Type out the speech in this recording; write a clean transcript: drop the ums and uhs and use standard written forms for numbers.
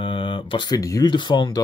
Wat vinden jullie ervan?